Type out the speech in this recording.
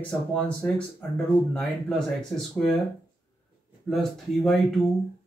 X upon 6 under root 9 plus x square plus 3 by 2।